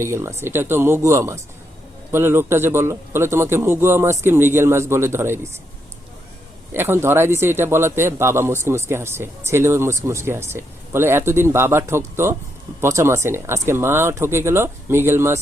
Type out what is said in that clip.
মৃগেল মাছ, এটা তো মুগুয়া মাছ। বলে লোকটা যে বললো, বলে তোমাকে মুগুয়া মাছকে মৃগেল মাছ বলে ধরাই দিছে। এখন ধরাই দিছে এটা বলাতে বাবা মুসকি মুসকি হাসছে, ছেলেও মুসকি মুসকি হাসছে। বলে এতদিন বাবা ঠকতো পচা মাছ এনে, আজকে মা ঠকে গেল মৃগেল মাছ।